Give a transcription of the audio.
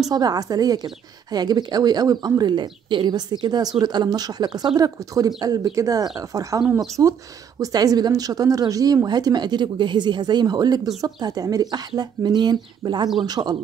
صابع عسلية كده، هيعجبك قوي قوي بأمر الله. اقري بس كده سورة الم نشرح لك صدرك، وادخلي بقلب كده فرحان ومبسوط، واستعيذي بالله من الشيطان الرجيم، وهاتي مقاديرك وجهزيها زي ما هقولك بالظبط، هتعملي أحلى منين بالعجوه ان شاء الله.